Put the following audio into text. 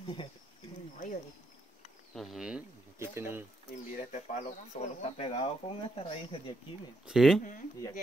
No, yo dije. Aquí tiene un... Y mira, este palo solo está pegado con estas raíces de aquí, mira. ¿Sí? Y aquí.